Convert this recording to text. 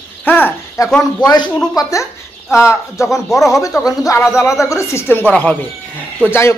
হ্যাঁ, এখন বয়স অনুপাতে যখন বড় হবে তখন কিন্তু আলাদা আলাদা করে সিস্টেম করা হবে। তো যাই হোক।